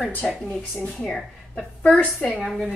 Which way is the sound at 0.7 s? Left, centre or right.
Centre.